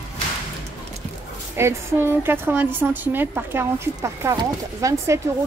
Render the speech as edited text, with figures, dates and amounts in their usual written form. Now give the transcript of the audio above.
Elles font 90 cm par 48 par 40, 27,90 €.